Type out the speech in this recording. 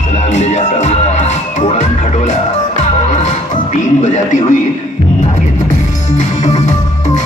छलांग ले जाता हुआ उड़न खटोला और बीन बजाती हुई नागिन।